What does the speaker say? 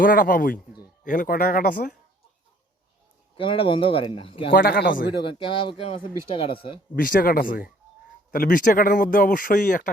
একটা পাবোই। এখানে কয় টাকা কাট আছে? ক্যামেরাটা বন্ধ করেন না। কয়টা কাট আছে? ভিডিও ক্যামেরা আছে 20টা কাট আছে। 20টা কাট আছে। তাহলে 20টা কাঠের মধ্যে অবশ্যই একটা।